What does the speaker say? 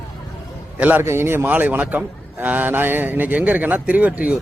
எல்லாருக்கும் இனிய மாலை வணக்கம். நான் இன்னைக்கு எங்கே இருக்கேன்னா திருவொற்றியூர்.